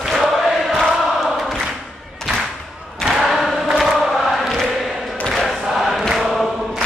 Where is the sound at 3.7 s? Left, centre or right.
Centre.